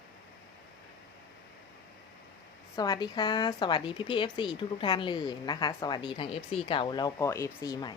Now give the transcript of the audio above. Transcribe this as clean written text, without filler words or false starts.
สวัสดีค่ะ สวัสดีพี่พี่ FC ทุกทุกๆท่านเลยนะคะ สวัสดีทั้ง FC เก่าแล้วก็ FC ใหม่